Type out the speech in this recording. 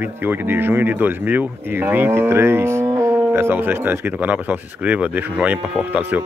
28 de junho de 2023. Peço a vocês que estão inscritos no canal, pessoal, se inscreva, deixa um joinha para fortalecer o